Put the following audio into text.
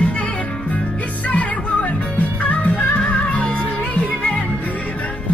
He said he would. I'm always believing.